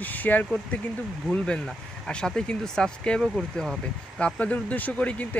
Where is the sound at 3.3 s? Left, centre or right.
Centre.